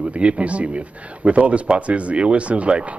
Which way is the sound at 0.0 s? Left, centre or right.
Right.